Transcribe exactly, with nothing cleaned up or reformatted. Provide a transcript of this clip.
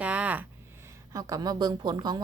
จ้า เฮาก็มาเบิ่งผลของ